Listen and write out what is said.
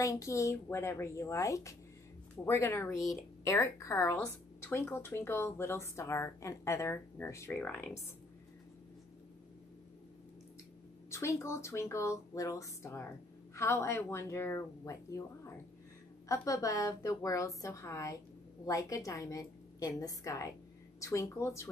Blanky, whatever you like. We're going to read Eric Carle's Twinkle, Twinkle, Little Star and Other Nursery Rhymes. Twinkle, twinkle, little star, how I wonder what you are. Up above the world so high, like a diamond in the sky. Twinkle,